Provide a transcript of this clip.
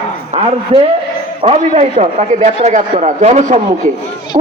আর যে অবিবাহিত তাকে বেত্রাঘাত করা জনসম্মুখে।